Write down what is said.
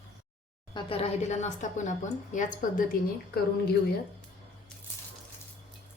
आता राहिलेला नाश्ता पण आपण याच पद्धतीने करून घेऊयात.